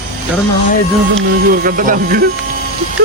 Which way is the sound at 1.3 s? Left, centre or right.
Right.